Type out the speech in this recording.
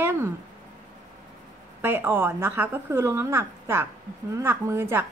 ม ไปอ่อนนะคะ ก็คือลงน้ำหนักจากน้ำหนักมือจาก